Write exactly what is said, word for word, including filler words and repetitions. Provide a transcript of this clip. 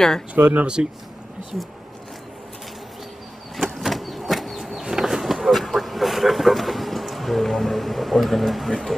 Let's go ahead and have a seat. Yes, sir.